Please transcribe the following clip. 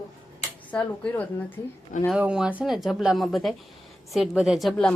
ચાલુ કર્યો જ નથી. અને હવે હું આ છે ને જબલામાં બધા સેટ બધા જબલામાં.